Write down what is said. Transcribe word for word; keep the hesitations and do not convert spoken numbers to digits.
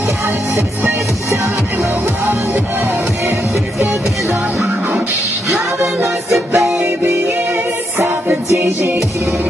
Galaxy, space and time, I wonder if this could be love. Have a nice day, baby, it's T G.